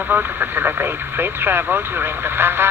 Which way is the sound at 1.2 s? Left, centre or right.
Right.